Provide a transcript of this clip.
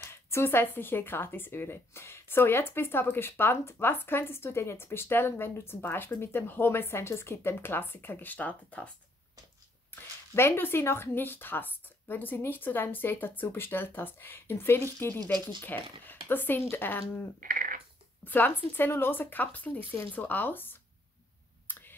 Zusätzliche Gratisöle. So, jetzt bist du aber gespannt, was könntest du denn jetzt bestellen, wenn du zum Beispiel mit dem Home Essentials Kit, dem Klassiker, gestartet hast. Wenn du sie noch nicht hast, wenn du sie nicht zu deinem Set dazu bestellt hast, empfehle ich dir die Veggie Cap. Das sind Pflanzenzellulose-Kapseln, die sehen so aus.